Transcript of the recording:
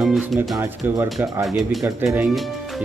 हम इसमें कांच के वर्क आगे भी करते रहेंगे।